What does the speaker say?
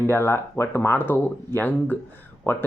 India ಅಲ್ಲ. ಒಟ್ಟು ಮಾಡ್ತವು ಹೆಂಗೆ ಒಟ್ಟು.